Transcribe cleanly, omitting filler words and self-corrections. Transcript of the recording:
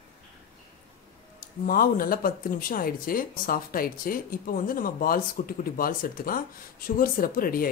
மாவு நல்லா 10 நிமிஷம் ஆயிடுச்சு, சாஃப்ட் ஆயிடுச்சு. இப்போ வந்து நம்ம பால்ஸ், குட்டி குட்டி பால்ஸ் எடுத்துக்கலாம். Sugar syrup ready.